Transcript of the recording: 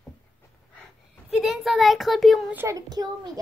If you didn't saw that clip, he almost tried to kill me.